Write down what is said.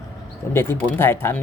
สมเด็จที่ผมถ่ายทำ